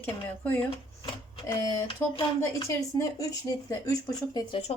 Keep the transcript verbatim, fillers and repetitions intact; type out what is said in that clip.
Sirkemi koyup e, toplamda içerisine üç litre, üç buçuk litre çok.